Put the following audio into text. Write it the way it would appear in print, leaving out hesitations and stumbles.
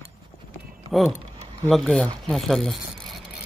ओह, लग गया माशाल्लाह।